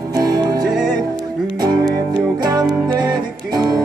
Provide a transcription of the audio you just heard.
Forte, lui è più grande di chiunque.